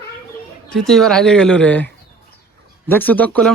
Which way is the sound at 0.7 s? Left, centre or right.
Centre.